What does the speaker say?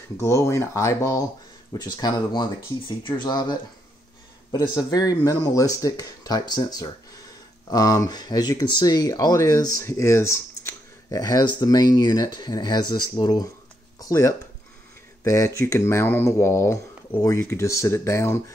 glowing eyeball, which is kind of one of the key features of it. But it's a very minimalistic type sensor. As you can see, all it is is it has the main unit and it has this little clip that you can mount on the wall, or you could just sit it down.